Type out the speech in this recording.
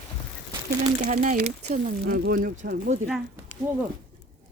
이런 게 하나에 6,000원이네. 그건 6,000원. 뭐 드려? 그거.